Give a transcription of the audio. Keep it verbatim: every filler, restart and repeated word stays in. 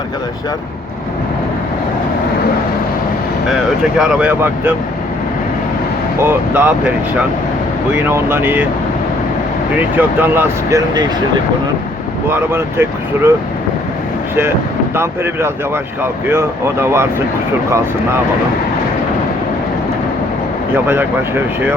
Arkadaşlar. Ee, öteki arabaya baktım. O daha perişan. Bu yine ondan iyi. Dün hiç yoktan lastiklerini değiştirdik bunun. Bu arabanın tek kusuru işte damperi biraz yavaş kalkıyor. O da varsın kusur kalsın, ne yapalım. Yapacak başka bir şey yok.